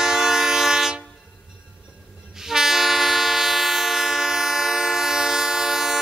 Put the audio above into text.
(no speech)